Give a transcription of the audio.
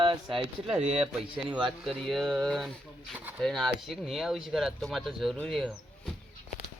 સાહેબ કેટલા રે? પૈસાની વાત કરીએ થઈને આવશે કે નહીં આવશે? આજ તો મારે તો જરૂરી છે.